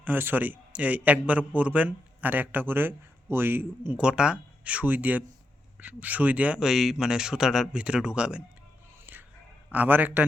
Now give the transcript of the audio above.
Sorry, এই একবার পরবেন আর একটা করে ওই গোটা সুই দিয়ে ওই মানে সুতাটার ভিতরে ঢুকাবেন। আবার একটা।